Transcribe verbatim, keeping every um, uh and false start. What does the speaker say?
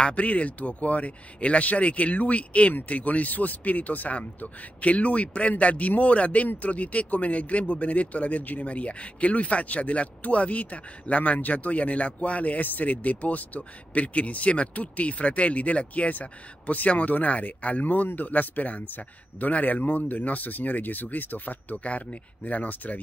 Aprire il tuo cuore e lasciare che Lui entri con il suo Spirito Santo, che Lui prenda dimora dentro di te come nel grembo benedetto della Vergine Maria, che Lui faccia della tua vita la mangiatoia nella quale essere deposto, perché insieme a tutti i fratelli della Chiesa possiamo donare al mondo la speranza, donare al mondo il nostro Signore Gesù Cristo fatto carne nella nostra vita.